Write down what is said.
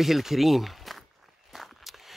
الكريم.